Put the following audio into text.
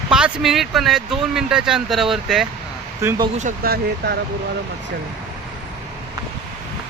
5 minute पण आहे, 2 मिनिटाच्या अंतरावरती आहे. तुम्ही बघू शकता, हे तारापूरवाला मत्स्यालय.